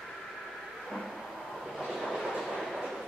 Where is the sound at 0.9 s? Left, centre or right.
Centre.